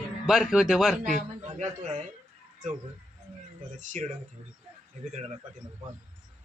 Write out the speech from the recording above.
बारके होते बारके. आम्ही आलतो नाही चौघ, त्यात शिरड होती एवढी. त्या भितडाला पाठीमागे बांधून.